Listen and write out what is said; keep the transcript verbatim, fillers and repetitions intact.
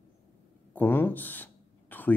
Construire.